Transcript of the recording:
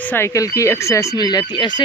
Cycle की access मिल जाती है। ऐसे।